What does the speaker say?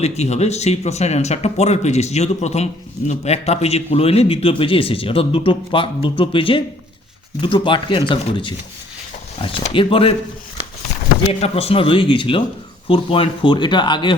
কী হবে, সেই প্রশ্নের অ্যান্সারটা পরের পেজে এসেছে, যেহেতু প্রথম একটা পেজে কুলোয়নি, দ্বিতীয় পেজে এসেছে, অর্থাৎ দুটো পেজে দুটো পার্টকে অ্যান্সার করেছে। আচ্ছা, এরপরে যে একটা প্রশ্ন রয়ে গিয়েছিল 4.4, এটা আগে।